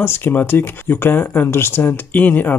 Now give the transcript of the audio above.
Schematic, you can understand any.